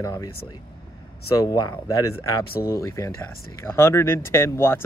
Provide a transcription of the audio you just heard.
Obviously. So wow, that is absolutely fantastic. 110 watts.